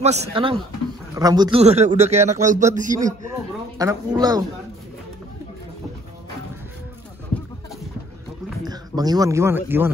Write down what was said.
Mas Anang, rambut lu udah kayak anak laut banget di sini. Anak pulau. Bang Iwan gimana? Gimana?